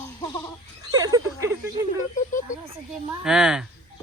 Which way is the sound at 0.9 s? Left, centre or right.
Centre.